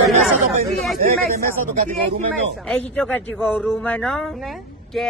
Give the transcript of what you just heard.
Έχετε μέσα τον κατηγορούμενο. Έχει το κατηγορούμενο. Ναι. Και